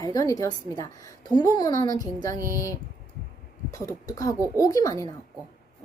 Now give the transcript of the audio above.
발견이 되었습니다. 동부 문화는 굉장히 더 독특하고 옥이 많이 나왔고.